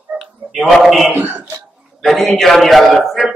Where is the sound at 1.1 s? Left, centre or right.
Right.